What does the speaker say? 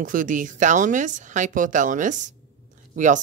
Include the thalamus, hypothalamus. We also